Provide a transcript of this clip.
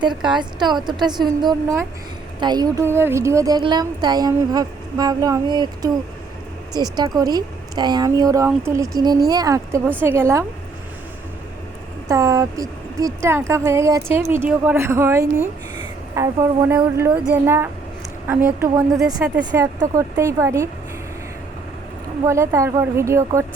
কাজটা অতটা সুন্দর নয়, তাই ইউটিউবে ভিডিও দেখলাম, তাই আমি ভাবলাম আমিও একটু চেষ্টা করি। তাই আমিও রং তুলি কিনে নিয়ে আঁকতে বসে গেলাম। তা পিঠটা আঁকা হয়ে গেছে, ভিডিও করা হয়নি। তারপর মনে উঠলো যে না, আমি একটু বন্ধুদের সাথে শেয়ার তো করতেই পারি বলে তারপর ভিডিও করছি।